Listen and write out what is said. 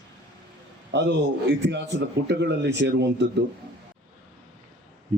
ಅದು ಇತಿಹಾಸದ ಪುಟಗಳಲ್ಲಿ ಸೇರುವಂಥದ್ದು.